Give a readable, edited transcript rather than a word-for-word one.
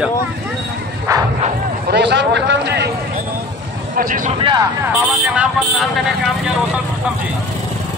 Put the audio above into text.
रोशन प्रीतम जी 25 रुपया बाबा के नाम पर दान देने का काम किया रोशन प्रीतम जी।